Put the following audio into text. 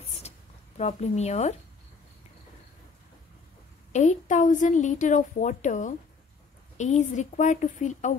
Problem here. 8,000 liter of water is required to fill a